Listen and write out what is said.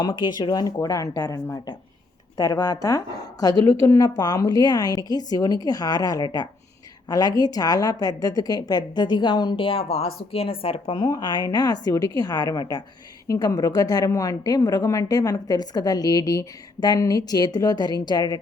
వ్యోమకేశుడు అని కూడా అంటారనమాట. తర్వాత కదులుతున్న పాములే ఆయనకి శివునికి హారాలట. అలాగే చాలా పెద్దదిగా ఉండే ఆ వాసుకి అనే సర్పము ఆయన ఆ శివుడికి హారమట. ఇంకా మృగధరము అంటే, మృగం అంటే మనకు తెలుసు కదా, లేడీ, దాన్ని చేతిలో ధరించాడట.